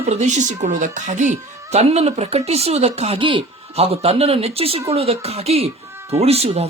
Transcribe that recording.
ಪ್ರದರ್ಶಿಸಿಕೊಳ್ಳುವುದಕ್ಕಾಗಿ, ತನ್ನನ್ನು ಪ್ರಕಟಿಸುವುದಕ್ಕಾಗಿ ಹಾಗೂ ತನ್ನನ್ನು ನೆಚ್ಚಿಸಿಕೊಳ್ಳುವುದಕ್ಕಾಗಿ ತೋರಿಸುವುದಾದ.